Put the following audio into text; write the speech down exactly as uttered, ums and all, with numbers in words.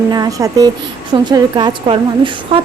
সাথে সংসারের কাজকর্ম আমি সব।